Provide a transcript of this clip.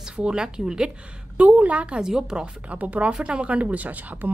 4 lakh, you will get 2 lakh as your profit. அப்போ profit நம்ம கண்டுபிடிச்சாச்சு. அப்போ.